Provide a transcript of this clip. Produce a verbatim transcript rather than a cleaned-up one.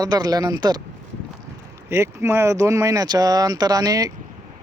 धरल्यानंतर एक म दोन महिन्याच्या अंतराने.